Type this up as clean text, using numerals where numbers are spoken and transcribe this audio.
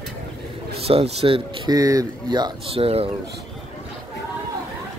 Sunset Kid Yacht Sales.